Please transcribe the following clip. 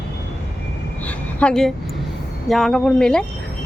আগে জামা কাপড় মেলে।